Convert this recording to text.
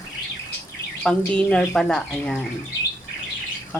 Pang dinner pala, ayan.